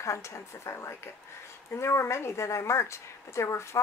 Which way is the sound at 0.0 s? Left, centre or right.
Left.